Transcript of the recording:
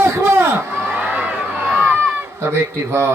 তবে একটি ঘর।